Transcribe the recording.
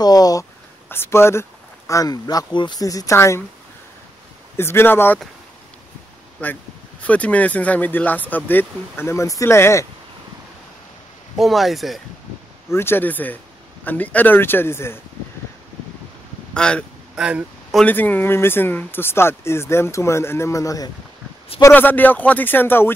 For Spud and Blackwolf since the time. It's been about like 30 minutes since I made the last update, and the man still here. Omar is here, Richard is here, and the other Richard is here. And only thing we missing to start is them two man, and them man not here. Spud was at the aquatic center, which